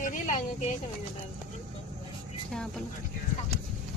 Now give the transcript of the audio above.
చేపలు.